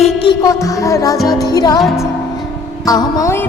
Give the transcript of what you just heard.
কি কথা রাজাধিরাজ, আমায়।